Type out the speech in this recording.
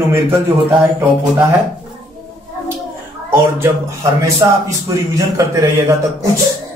Numerical जो होता है टॉप होता है, और जब हमेशा आप इसको रिवीजन करते रहिएगा तो कुछ।